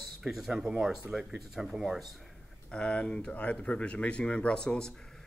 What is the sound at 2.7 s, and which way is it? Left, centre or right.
Speech, centre.